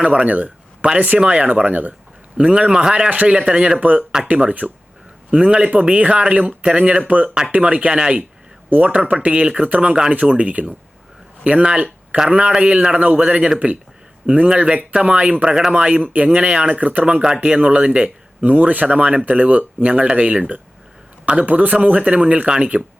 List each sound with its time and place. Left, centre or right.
0.0 s speech: right
0.3 s a sound: right
0.9 s speech: right
1.3 s speech: right
2.4 s speech: right
3.8 s speech: right
10.1 s speech: right
11.5 s speech: right
18.4 s speech: right